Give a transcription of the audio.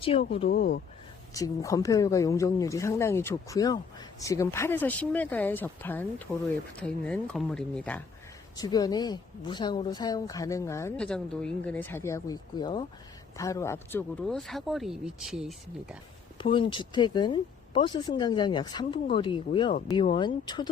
지역으로 지금 건폐율과 용적률이 상당히 좋고요. 지금 8에서 10m에 접한 도로에 붙어있는 건물입니다. 주변에 무상으로 사용 가능한 주차장도 인근에 자리하고 있고요. 바로 앞쪽으로 사거리 위치해 있습니다. 본 주택은 버스 승강장 약 3분 거리이고요. 미원